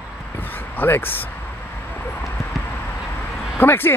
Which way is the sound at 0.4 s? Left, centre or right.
Left.